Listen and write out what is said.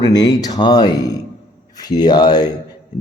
নেই ঠাঁই, ফিরে আয়।